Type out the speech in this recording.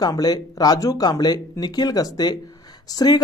Kamble, Raju Kamble, Nikhil Gaste, Shri.